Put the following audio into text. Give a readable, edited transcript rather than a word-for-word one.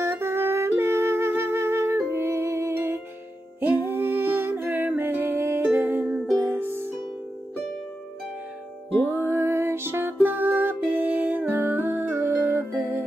Mary in her maiden bliss. Worship the beloved.